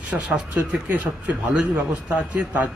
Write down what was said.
স্বাস্থ্য থেকে সবচেয়ে ভালো যে ব্যবস্থা আছে তার।